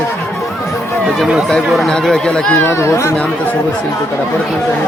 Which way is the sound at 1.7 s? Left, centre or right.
Centre.